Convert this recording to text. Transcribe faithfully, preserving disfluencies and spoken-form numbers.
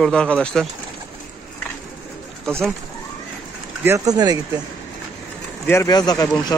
Orada arkadaşlar. Kızım. Diğer kız nereye gitti? Diğer beyaz da kaybolmuş.